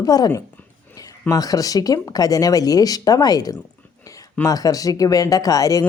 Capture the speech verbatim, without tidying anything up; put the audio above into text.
പറഞ്ഞു. മഹർഷിക്കും കചനെ വലിയ ഇഷ്ടമായിരുന്നു. മഹർഷിക്ക് വേണ്ട കാര്യങ്ങൾ.